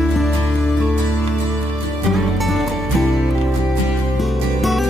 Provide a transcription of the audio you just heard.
(no speech)